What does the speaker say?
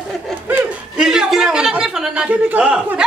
I kira ne fana na.